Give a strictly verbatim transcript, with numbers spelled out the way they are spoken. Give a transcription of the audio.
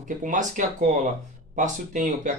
Porque por mais que a cola passe o tempo e